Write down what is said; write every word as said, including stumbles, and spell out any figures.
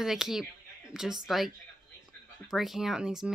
They keep just like breaking out in these.